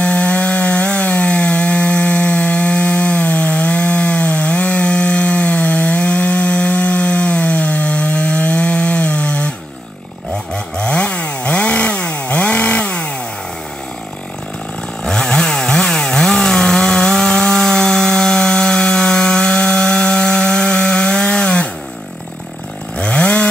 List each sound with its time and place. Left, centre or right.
0.0 s wood: left
10.5 s chainsaw: centre
15.0 s chainsaw: centre
22.9 s chainsaw: left